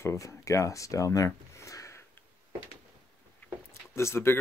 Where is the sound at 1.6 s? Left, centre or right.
Left.